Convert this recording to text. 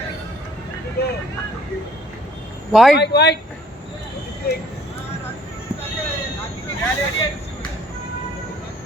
Wide. Wide.